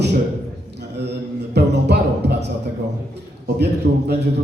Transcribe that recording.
Ruszy pełną parą praca tego obiektu. Będzie tu.